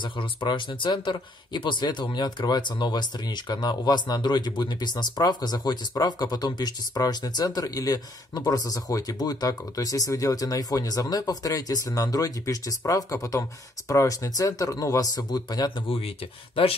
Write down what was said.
Захожу в справочный центр, и после этого у меня открывается новая страничка. У вас на андроиде будет написано справка, заходите справка, потом пишите справочный центр или, ну, просто заходите, будет так. То есть, если вы делаете на айфоне, за мной повторяйте, если на андроиде пишите справка, потом справочный центр, ну, у вас все будет понятно, вы увидите. Дальше.